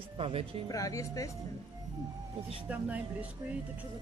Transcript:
Това вече има. Прави естествено. Ти ще там най-близко и те чуват.